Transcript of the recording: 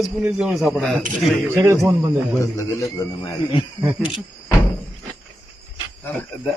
कुणी जवळ सापडा, सगळे फोन बंद आहेत. गेलं.